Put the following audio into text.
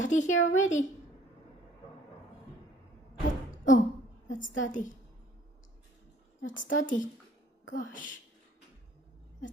Daddy here already. Oh, that's Daddy. That's Daddy. Gosh.